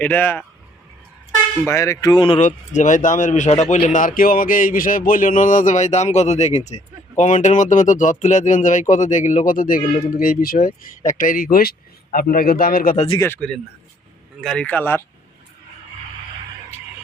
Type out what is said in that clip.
এটা ভাইয়ের একটু অনুরোধ যে ভাই দামের বিষয়টা বললেন না, আর কেউ আমাকে এই বিষয়ে বললেন না যে ভাই দাম কত দিয়ে কিনছে। কমেন্টের মাধ্যমে তো জব তুলে দেবেন যে ভাই কত দিয়ে কিনলো, কত দিয়ে কিনলো, কিন্তু এই বিষয়ে একটাই রিকোয়েস্ট, আপনারা কেউ দামের কথা জিজ্ঞেস করেন না। গাড়ির কালার।